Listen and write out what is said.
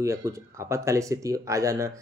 या कुछ आपातकालीन स्थिति आ जाना।